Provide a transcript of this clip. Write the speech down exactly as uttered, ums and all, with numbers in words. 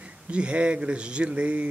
de regras, de leis.